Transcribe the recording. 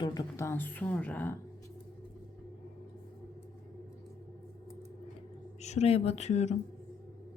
Doldurduktan sonra şuraya batıyorum.